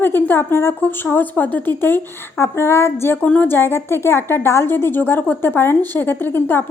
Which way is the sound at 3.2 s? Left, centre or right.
Centre.